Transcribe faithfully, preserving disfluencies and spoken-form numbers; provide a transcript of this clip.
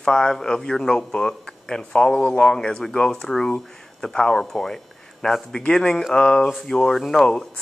Five of your notebook and follow along as we go through the PowerPoint. Now at the beginning of your notes,